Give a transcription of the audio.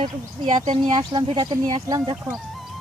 ইয়াতে নিয়ে আসলাম, ভিটাতে নিয়ে আসলাম, দেখো।